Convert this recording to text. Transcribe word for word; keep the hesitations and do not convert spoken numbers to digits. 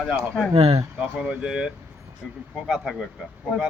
হবে হ্যাঁ। তখন ওই যে এরকম ফোঁকা থাকবে একটা ফোঁকা।